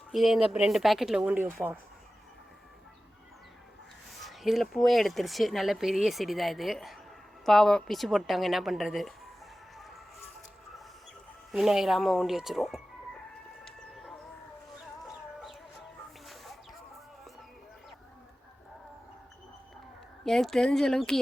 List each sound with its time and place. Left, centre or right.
0.1 s speech: centre
4.1 s speech: centre
9.7 s a sound: centre
11.5 s speech: centre
13.7 s music: centre
15.0 s chicken: centre
20.2 s speech: centre